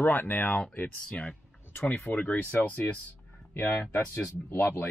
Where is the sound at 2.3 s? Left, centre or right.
Left.